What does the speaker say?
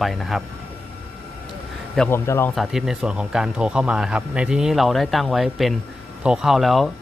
ไปนะครับ เดี๋ยวผมจะลองสาธิตในส่วนของการโทรเข้ามานะครับ ในที่นี้เราได้ตั้งไว้เป็นโทรเข้าแล้ว